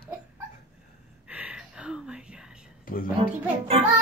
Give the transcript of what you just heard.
Oh my gosh. Blizzard.